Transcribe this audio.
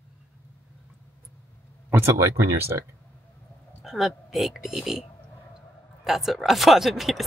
What's it like when you're sick? I'm a big baby. That's what Rob wanted me to